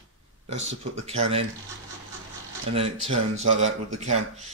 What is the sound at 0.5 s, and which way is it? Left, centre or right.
Speech, right.